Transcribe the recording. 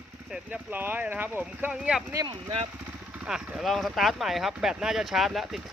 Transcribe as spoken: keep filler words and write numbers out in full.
เสร็จเรียบร้อยนะครับผมเครื่องเงียบนิ่มนะครับ อ่ะเดี๋ยวลองสตาร์ทใหม่ครับแบตน่าจะชาร์จแล้วติด